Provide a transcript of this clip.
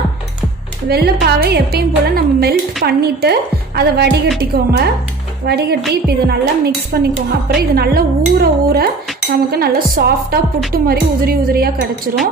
வெள்ளைப்பாவை எப்பயும் போல் நம்ம மெல்ட் பண்ணிவிட்டு அதை வடிகட்டிக்கோங்க. வடிகட்டி இப்போ இதை நல்லா மிக்ஸ் பண்ணிக்கோங்க. அப்புறம் இது நல்லா ஊற ஊற நமக்கு நல்லா சாஃப்டாக புட்டு மாதிரி உதிரி உதிரியாக கிடச்சிரும்.